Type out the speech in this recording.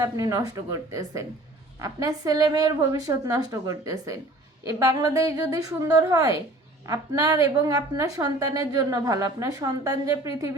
আপনি নষ্ট করতেছেন, আপনার ছেলে মেয়ের ভবিষ্যৎ নষ্ট করতেছেন। এই বাংলাদেশ যদি সুন্দর হয়, আপনার এবং আপনার সন্তানের জন্য ভালো। আপনার সন্তান যে পৃথিবী।